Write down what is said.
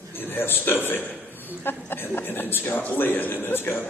It has stuff in it. And it's got lead, and it's got